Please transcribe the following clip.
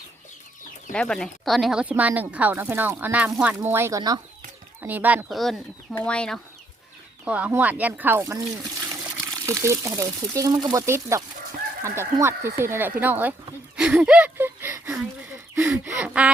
แล้วบัดนี้ ตอนนี้เขาก็สิมานึ่งข้าวเนาะพี่น้อง เอาน้ำหวดมวยก่อนเนาะ อันนี้บ้านเขาเอิ้นมวยเนาะ เพราะว่าหวดย่านข้าวมันสิติดหั้นเด้ ที่จริงมันก็บ่ติดดอก หันจากหวดซื่อๆ นี่แหละพี่น้องเอ้ย อ